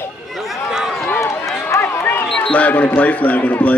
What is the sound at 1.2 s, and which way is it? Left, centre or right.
Run, left.